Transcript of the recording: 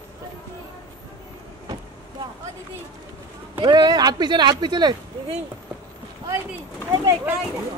ए, हाथ पीछे ले, हाथ पीछे ले। दीदी। ओए दी।